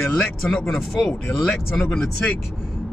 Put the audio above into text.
Elect are not going to fold. The elect are not going to take